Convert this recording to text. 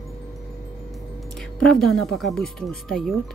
Правда, она пока быстро устает.